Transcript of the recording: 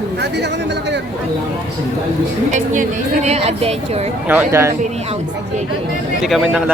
Dati na kami malaki yun. And yun eh, sino yung adventure? Oo, dyan. Pini out JJ. Hindi kami ng